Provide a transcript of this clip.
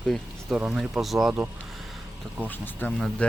Сторони позаду. Також у нас темне.